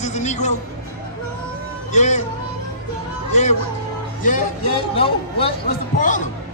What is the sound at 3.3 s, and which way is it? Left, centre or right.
Speech, left.